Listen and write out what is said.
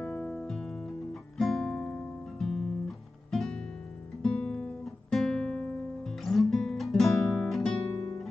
(no speech)